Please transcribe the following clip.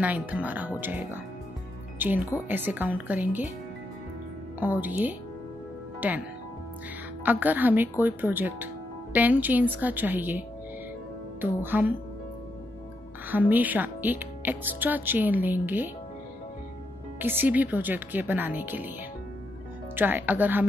9th हमारा हो जाएगा। चेन को ऐसे काउंट करेंगे और ये 10। अगर हमें कोई प्रोजेक्ट 10 चेन्स का चाहिए तो हम हमेशा एक एक्स्ट्रा चेन लेंगे किसी भी प्रोजेक्ट के बनाने के लिए। चाहे अगर हमें